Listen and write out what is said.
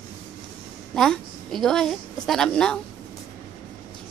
Na, we go ahead. Stand up now.